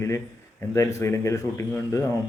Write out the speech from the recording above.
എന്തായാലും ശ്രീലങ്കയിലെ ഷൂട്ടിംഗ് ഉണ്ട്.